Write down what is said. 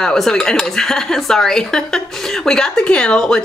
So anyways, sorry. We got the candle, which